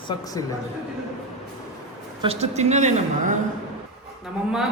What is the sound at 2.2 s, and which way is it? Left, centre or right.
A woman's voice, right.